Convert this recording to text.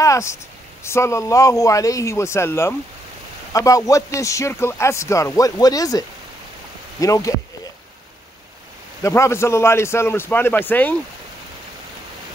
Asked sallallahu alayhi wasallam about what this shirk al-asghar, what is it? You know, the Prophet sallallahu alayhi wasallam responded by saying,